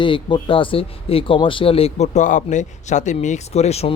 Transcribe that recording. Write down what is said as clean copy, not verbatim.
এগপোর্টটা আছে, এই কমার্শিয়াল এগপোর্টটা আপনি সাথে মিক্স করে।